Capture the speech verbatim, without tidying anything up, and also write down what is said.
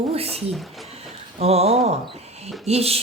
Бабусі. О, і.